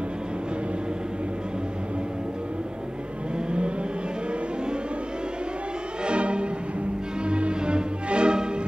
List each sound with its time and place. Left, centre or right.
6.0 s music: right